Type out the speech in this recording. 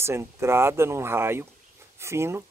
Centrada num raio fino.